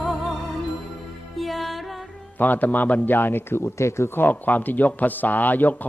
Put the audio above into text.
ฟังอาตมาบรรยายนี่คืออุเทศคือข้อความที่ยกภาษายก